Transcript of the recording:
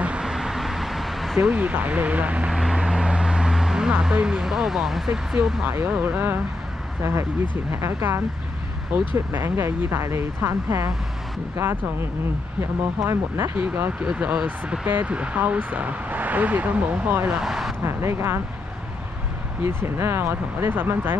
小意大利啦。咁嗱，對面嗰個黃色招牌嗰度咧，就係以前係一間好出名嘅意大利餐廳，而家仲有冇開門呢？呢個叫做 Spaghetti House 啊，好似都冇開啦。係呢間以前呢，我同我啲細蚊仔。